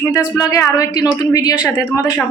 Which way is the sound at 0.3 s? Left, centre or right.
Left.